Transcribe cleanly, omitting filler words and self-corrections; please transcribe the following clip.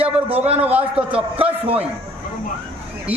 પર ગોગાનો વાસ તો ચોક્કસ હોય.